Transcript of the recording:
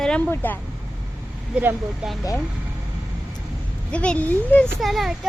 Rambutan. ഇത് റംബൂട്ടാന്റെ. ഇത് വലിയൊരു സ്ഥലമാണ് കേട്ടോ.